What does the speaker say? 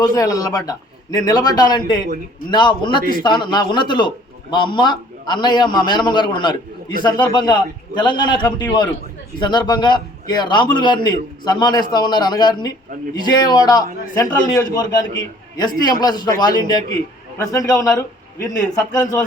రోజున ఇలా నిలబడ్డా. నేను నిలబడ్డానంటే నా ఉన్నతి స్థానం, నా ఉన్నతిలో మా అమ్మ, అన్నయ్య, మా మేనమ్మ గారు కూడా ఉన్నారు. ఈ సందర్భంగా తెలంగాణ కమిటీ వారు ఈ సందర్భంగా కె రాములు గారిని సన్మానిస్తా ఉన్నారు. అన్నగారిని విజయవాడ సెంట్రల్ నియోజకవర్గానికి ST employees of all ఇండియాకి ప్రెసిడెంట్గా ఉన్నారు. వీరిని సత్కరించవలసి.